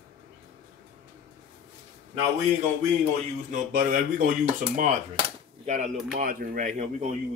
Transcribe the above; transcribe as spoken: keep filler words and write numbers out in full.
Now we ain't gonna we ain't gonna use no butter. We gonna use some margarine. We got our little margarine right here. We gonna use.